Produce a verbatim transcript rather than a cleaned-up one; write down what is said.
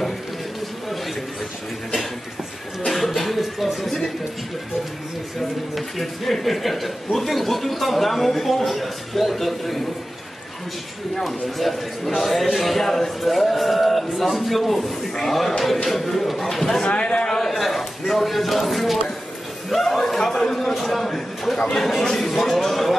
Бутим, бутим там, дай му помощ. Айде, айде.